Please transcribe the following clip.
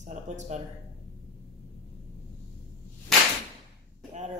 Setup looks better. Better.